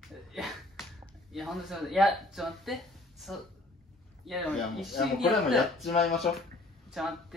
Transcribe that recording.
いや、ほんとすいません。いや、ちょっと待って。いや、でもいや、もうこれはもうやっちまいましょう。ちょっと待って。